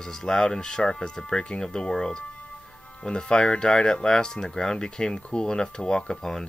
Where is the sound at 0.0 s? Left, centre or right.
Centre.